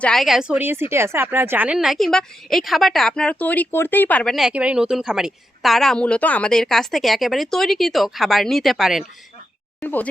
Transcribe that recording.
জায়গায় ছড়িয়ে ছিটিয়ে আছে, আপনারা জানেন না, কিংবা এই খাবারটা আপনারা তৈরি করতেই পারবেন না, একেবারে নতুন খামারি, তারা মূলত আমাদের কাছ থেকে একেবারে তৈরিকৃত খাবার নিতে পারেন।